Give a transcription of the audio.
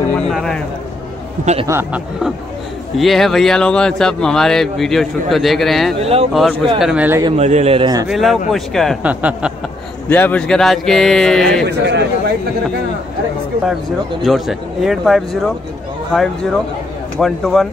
ये है भैया लोग, सब हमारे वीडियो शूट को देख रहे हैं और पुष्कर मेले के मजे ले रहे हैं। पुष्कर जय पुष्कर आज के। 50 जोर से। 85050121।